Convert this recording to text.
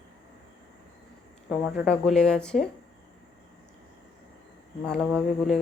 টমেটোটা গলে গেছে, ভালোভাবে গলে।